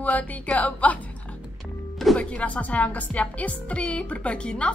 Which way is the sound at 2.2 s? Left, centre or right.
Left.